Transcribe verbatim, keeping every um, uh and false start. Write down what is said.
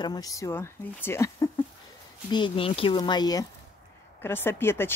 И все, видите, бедненькие вы мои, красопеточки.